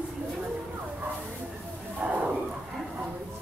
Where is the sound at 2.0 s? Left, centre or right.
Right.